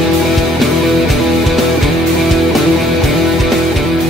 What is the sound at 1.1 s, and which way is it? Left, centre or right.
Music, centre.